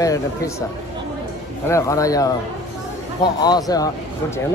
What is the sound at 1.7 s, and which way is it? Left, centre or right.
Speech, centre.